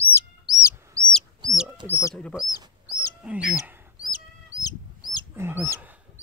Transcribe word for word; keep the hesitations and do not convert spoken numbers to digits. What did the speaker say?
Ahí le pasa, ahí le pasa. Ahí, ahí le pasa.